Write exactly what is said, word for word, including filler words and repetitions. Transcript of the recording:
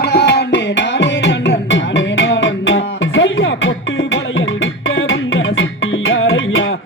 நானே நானே நன்னன் நானே நானண்ணா. செய்யா பொட்டு வளையல் விற்க வந்த செட்டியாரையா.